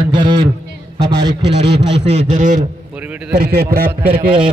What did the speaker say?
जरूर हमारे खिलाड़ी भाई से जरूर परिचय प्राप्त करके।